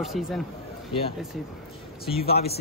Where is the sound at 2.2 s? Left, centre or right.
Centre.